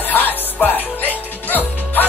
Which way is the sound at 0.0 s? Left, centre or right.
Left.